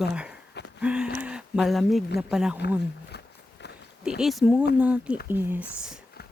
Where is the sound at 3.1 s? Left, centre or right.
Left.